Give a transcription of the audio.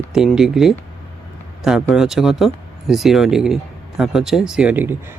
3 degree, তারপরে হচ্ছে কত 0 ডিগ্রি, তারপর হচ্ছে 0 ডিগ্রি।